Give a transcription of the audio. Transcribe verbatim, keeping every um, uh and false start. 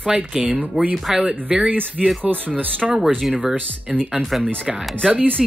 Flight game where you pilot various vehicles from the Star Wars universe in the unfriendly skies. W C.